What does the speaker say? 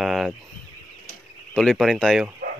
Tuloy pa rin tayo.